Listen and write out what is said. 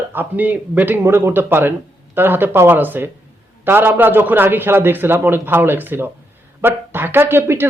আপনি ব্যাটিং মনে করতে পারেন, তার হাতে পাওয়ার আছে। তার আমরা যখন আগে খেলা দেখছিলাম অনেক ভালো লাগছিল। But Dhaka Capitals.